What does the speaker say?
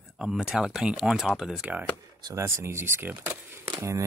a metallic paint on top of this guy. So that's an easy skip. And